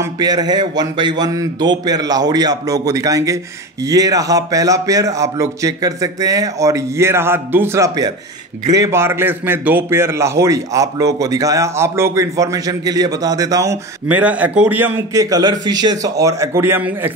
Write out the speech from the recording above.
Pair है, 1 by 1 दो pair Lahori आप लोगों को दिखाएंगे। ये रहा पहला पेयर, आप लोग चेक कर सकते हैं, और ये रहा दूसरा pair. Grey barless में दो पेयर लाहौरी आप लोगों को दिखाया। आप लोगों को इंफॉर्मेशन के लिए बता देता हूं, मेरा एक्वेरियम के कलर फिशेस और एक्वेरियम।